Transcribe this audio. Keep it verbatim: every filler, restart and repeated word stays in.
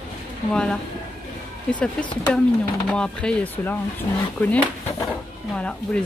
Voilà. Et ça fait super mignon. Bon, après, il y a ceux-là, hein, que tout le monde connaît. Voilà, vous les